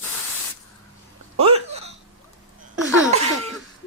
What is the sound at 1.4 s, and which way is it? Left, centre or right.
Hiccup, centre.